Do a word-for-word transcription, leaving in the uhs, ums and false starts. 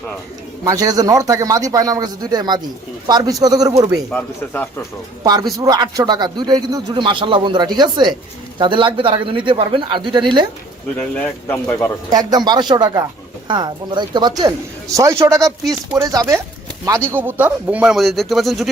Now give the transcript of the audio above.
হ্যাঁ। মানুষের কাছে নর থাকে, মাদি পায় না, আমার কাছে দুইটাই মাদি। পার পিস কত করে পড়বে? পার পিস আছে আটশো। পার পিস পুরো আটশো টাকা। দুইটাই কিন্তু জুড়ে মাসাল্লাহ বন্ধুরা, ঠিক আছে? যাদের লাগবে তারা কিন্তু নিতে পারবেন। আর দুইটা নিলে? দুইটা নিলে একদম ভাই বারোশো। একদম বারোশো টাকা। হ্যাঁ বন্ধুরা, দেখতে পাচ্ছেন, ছয়শো টাকা পিস পড়ে যাবে মাদি কবুতর বোম্বাইয়ের মধ্যে, দেখতে পাচ্ছেন জুটি।